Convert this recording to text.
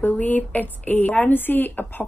Believe it's a fantasy